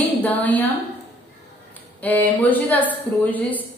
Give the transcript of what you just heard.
Mendanha, Mogi das Cruzes,